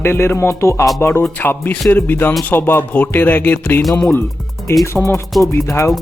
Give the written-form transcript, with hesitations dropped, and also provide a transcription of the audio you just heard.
মডেলের মতো আবারও 26-এর বিধানসভা ভোটের আগে তৃণমূল এই সমস্ত বিধায়ক।